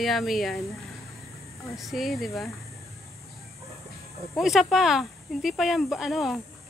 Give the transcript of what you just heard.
Yummy yan. Oh, see, di ba? Oh, isa pa. Hindi pa yan, ano.